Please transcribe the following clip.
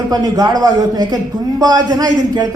ಸ್ವಲ್ಪ ನೀವು ಗಾಢವಾಗಿ ಯೋಚನೆ, ಯಾಕೆ ತುಂಬ ಜನ ಇದನ್ನು ಕೇಳ್ತಾರೆ.